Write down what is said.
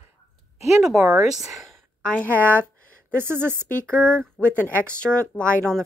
Handlebars, I have, this is a speaker with an extra light on the